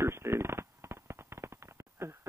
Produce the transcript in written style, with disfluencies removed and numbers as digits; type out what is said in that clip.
Interesting.